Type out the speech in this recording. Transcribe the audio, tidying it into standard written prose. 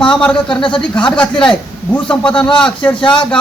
महामार्ग करण्यासाठी घाट घातलेला आहे. भूसंपादनाला अक्षरशः.